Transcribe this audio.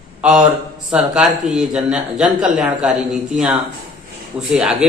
और सरकार की ये जन कल्याणकारी नीतियां उसे आगे।